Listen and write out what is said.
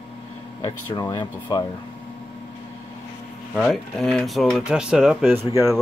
external amplifier. Alright, and so the test setup is we got a